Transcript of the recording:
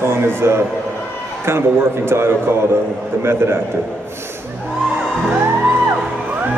Song is kind of a working title called The Method Actor.